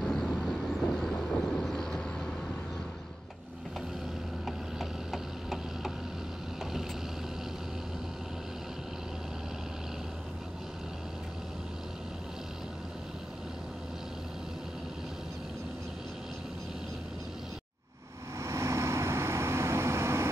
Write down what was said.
(no speech)